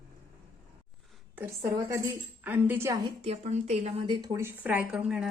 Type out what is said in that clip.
तर सर्वात आधी अंडी जी आहेत ती आपण तेलामध्ये थोडीशी फ्राय करून घेणार.